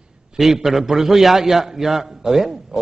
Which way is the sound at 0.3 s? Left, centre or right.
Right.